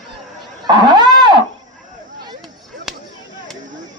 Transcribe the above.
ఆహా!